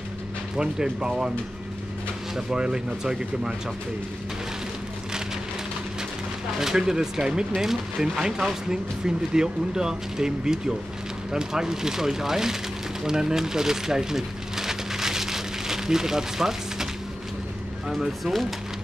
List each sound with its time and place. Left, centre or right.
0.6 s speech: centre
2.5 s speech: centre
6.6 s speech: centre
13.0 s a sound: centre
17.8 s speech: centre